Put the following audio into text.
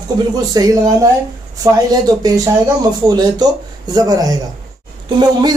आपको बिल्कुल सही लगाना है। फ़ाइल है तो पेश आएगा, मफूल है तो ज़बर आएगा। तो मैं उम्मीद।